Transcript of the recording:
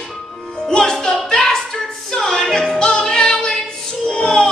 Was the bastard son of Alan Swan.